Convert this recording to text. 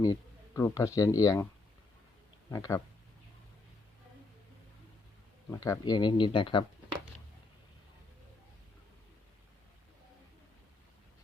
มีรูปพระเศียรเอียง นะครับ เอียงนิดๆนะครับ